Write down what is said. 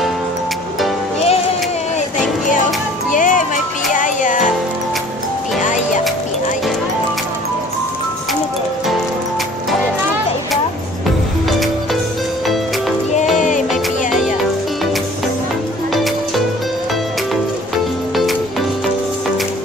Yay! Thank you. Yay! May piyaya. Piyaya. Piyaya. Ano to? Bakit magkaiba? Yay! May piyaya.